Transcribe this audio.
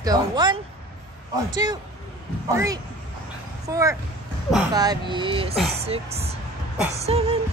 Go 1, 2, 3, 4, 5, yes, 6, 7.